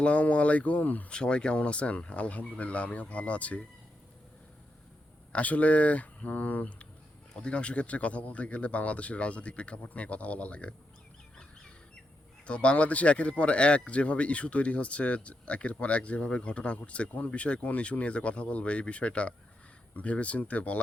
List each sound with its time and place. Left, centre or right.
0.0 s speech: left
1.1 s speech: centre
5.3 s speech: left
12.5 s speech: left